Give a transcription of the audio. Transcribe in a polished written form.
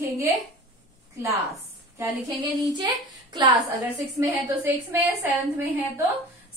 लिखेंगे क्लास। क्या लिखेंगे नीचे? क्लास। अगर 6 में है तो 6 में, 7th में है तो।